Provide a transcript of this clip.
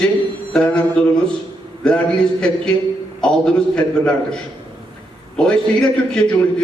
Sizin dayanıklılığınız, verdiğiniz tepki, aldığınız tedbirlerdir. Dolayısıyla yine Türkiye Cumhuriyeti.